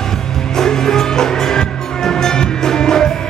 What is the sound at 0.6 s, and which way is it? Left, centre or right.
Music, centre.